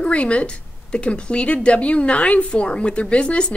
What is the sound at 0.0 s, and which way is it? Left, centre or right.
A woman's voice, left.